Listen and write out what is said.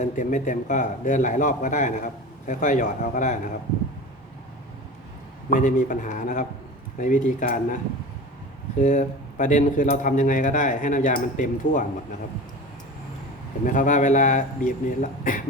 นเต็มไม่เต็มก็เดินหลายรอบก็ได้นะครับ ค่อยๆหยอดเอาก็ได้นะครับ ไม่ได้มีปัญหานะครับ ในวิธีการนะ คือประเด็นคือเราทำยังไงก็ได้ ให้น้ำยามันเต็มทั่วหมดนะครับ เห็นไหมครับว่าเวลาบีบนี่